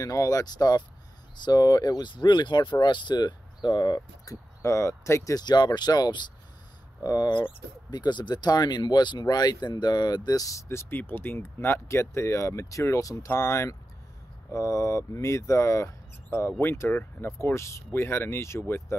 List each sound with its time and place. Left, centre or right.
0.0 s speech: left
1.3 s speech: left
4.6 s speech: left
5.3 s speech: left
7.0 s speech: left
7.9 s speech: left
10.7 s speech: left
11.0 s speech: left
13.3 s speech: left
14.5 s speech: left